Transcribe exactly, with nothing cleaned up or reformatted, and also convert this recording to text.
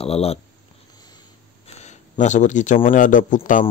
Lalat. Nah Sobat Kicau Mania, ada putam.